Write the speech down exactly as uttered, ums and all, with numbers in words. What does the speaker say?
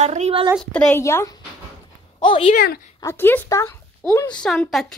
Arriba la estrella. Oh, y vean, aquí está un Santa Claus.